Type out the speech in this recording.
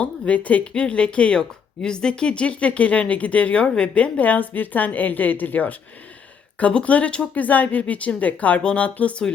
Ve tek bir leke yok. Yüzdeki cilt lekelerini gideriyor ve bembeyaz bir ten elde ediliyor. Kabukları çok güzel bir biçimde karbonatlı suyla